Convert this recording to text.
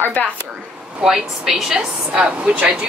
Our bathroom, quite spacious, which I do